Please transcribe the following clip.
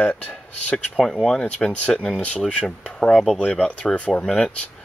At 6.1, it's been sitting in the solution probably about 3 or 4 minutes.